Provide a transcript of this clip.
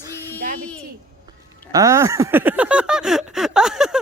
Gabby T. Ah.